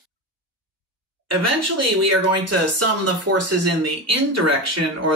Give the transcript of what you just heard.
Eventually, we are going to sum the forces in the in direction, or